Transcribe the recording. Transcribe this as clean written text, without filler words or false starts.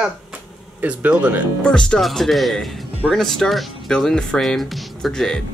Is building it. First off today, we're gonna start building the frame for Jade.